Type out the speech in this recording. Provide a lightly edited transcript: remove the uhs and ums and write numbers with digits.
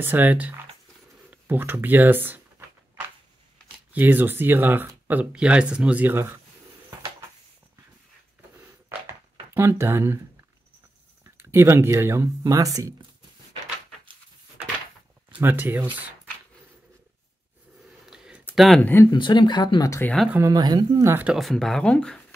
Weisheit, Buch Tobias, Jesus Sirach, also hier heißt es nur Sirach. Und dann Evangelium Marci, Matthäus. Dann hinten zu dem Kartenmaterial kommen wir mal hinten nach der Offenbarung.